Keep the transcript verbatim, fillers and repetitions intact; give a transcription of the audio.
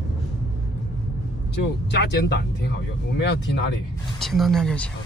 就加减档挺好用。我们要停哪里？停到那就行。